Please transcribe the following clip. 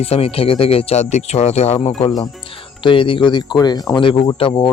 আমি থেকে থেকে চারদিক ছড়াতে আরম্ভ করলাম। তো এদিক ওদিক করে আমাদের পুকুরটা বড়।